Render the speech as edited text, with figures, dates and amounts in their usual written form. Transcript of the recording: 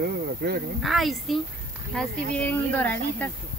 Ay, sí. Así bien doraditas.